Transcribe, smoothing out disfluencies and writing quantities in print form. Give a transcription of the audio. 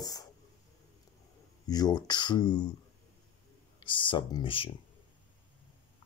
Your true submission.